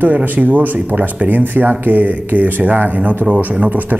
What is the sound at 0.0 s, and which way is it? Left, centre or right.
Speech, right.